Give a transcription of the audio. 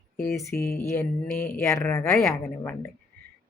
వేసి ఇవన్నీ ఎర్రగా ఏగనివ్వండి.